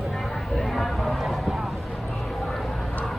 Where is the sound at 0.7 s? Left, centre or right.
Centre.